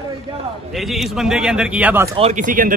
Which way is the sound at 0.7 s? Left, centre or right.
Centre.